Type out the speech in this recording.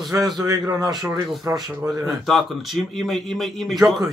Zvezdu igrao našu ligu prošle godine. Tako, znači ima Đoković.